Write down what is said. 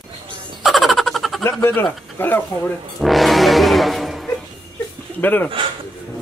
Lek bedra kala kõbre bedra.